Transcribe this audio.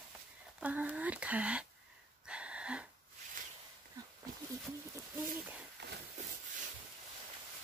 ป๊าด ขา ขา เอาไปนี่อีก นี่อีก นี่อีก